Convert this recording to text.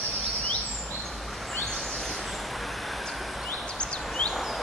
(no speech)